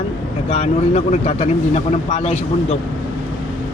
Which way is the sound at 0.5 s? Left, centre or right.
Left.